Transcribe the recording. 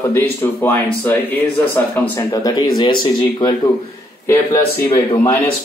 These 2 points is a circumcenter, that is S is equal to A plus C by 2 minus